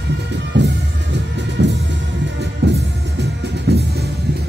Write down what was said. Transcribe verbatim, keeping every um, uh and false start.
(no speech)